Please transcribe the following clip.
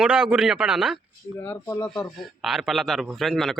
మూడో గురించి చెప్పండి అన్న. ఇది ఆరు పళ్ళ తరపు. ఆరు పళ్ళ తరపు ఫ్రెండ్స్ మనకు.